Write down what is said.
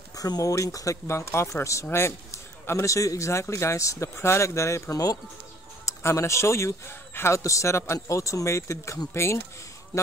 Promoting ClickBank offers, right? I'm gonna show you exactly, guys, the product that I promote. I'm gonna show you how to set up an automated campaign. Now,